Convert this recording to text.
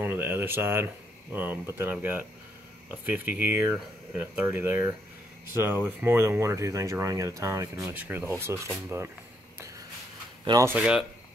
Onto the other side, but then I've got a 50 here and a 30 there. So if more than one or two things are running at a time, it can really screw the whole system. But and also got